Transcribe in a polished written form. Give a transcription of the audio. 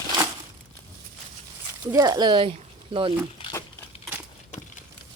เยอะเลยหล่น